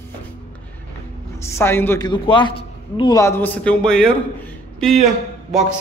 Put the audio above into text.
Saindo aqui do quarto, do lado você tem um banheiro, pia, box.